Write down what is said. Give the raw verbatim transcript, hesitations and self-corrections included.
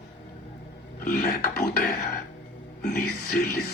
లేకపోతే నీ చెల్లి.